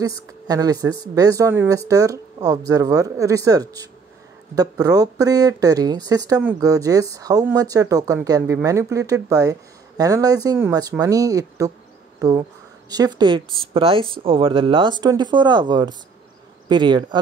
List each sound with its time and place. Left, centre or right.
0.0 s speech: centre